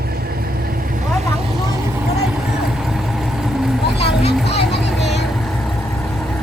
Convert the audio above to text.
ถอยหลังอีกหน่อยนึงก็ได้เด้อ ถอยหลังหักซ้ายมานี่แม่